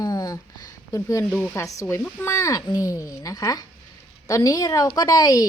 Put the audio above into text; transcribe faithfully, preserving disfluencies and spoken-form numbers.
เพื่อนๆดูค่ะ สวยมากๆนี่นะคะ ตอนนี้เราก็ได้